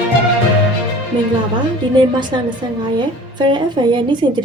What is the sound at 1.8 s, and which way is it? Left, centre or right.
A woman's voice, right.